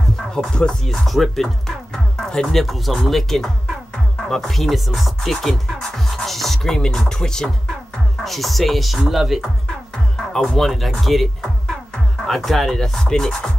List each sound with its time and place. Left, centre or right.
0.3 s speech: centre
2.1 s music: centre
2.6 s speech: centre
10.1 s speech: centre